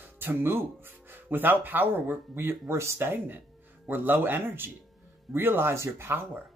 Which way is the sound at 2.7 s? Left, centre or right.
Right.